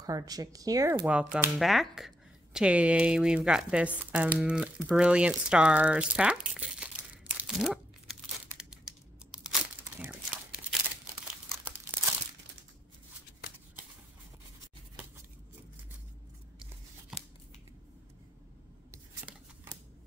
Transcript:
Card Chick here. Welcome back. Today we've got this Brilliant Stars pack. Oh. There we go.